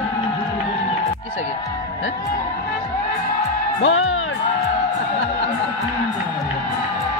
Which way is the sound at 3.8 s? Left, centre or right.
Left.